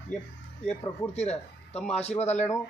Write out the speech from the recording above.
ये प्रकृतिर तम आशीर्वाद लेणो।